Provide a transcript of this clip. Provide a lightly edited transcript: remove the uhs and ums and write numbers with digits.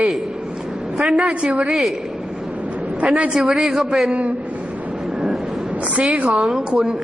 แพนด้าจิวเวลรี่ แพนด้าจิวเวลรี่ก็เป็น สีของคุณ